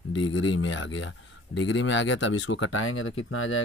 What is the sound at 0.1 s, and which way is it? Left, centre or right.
Speech, left.